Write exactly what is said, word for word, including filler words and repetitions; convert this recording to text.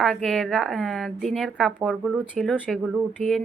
আগের দিনের কাপড়গুলো ছিল সেগুলো উঠিয়ে।